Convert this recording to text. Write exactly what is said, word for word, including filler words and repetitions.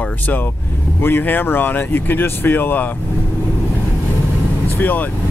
So when you hammer on it, you can just feel, uh, just feel it.